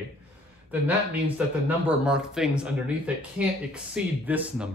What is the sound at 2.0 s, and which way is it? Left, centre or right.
Speech, centre.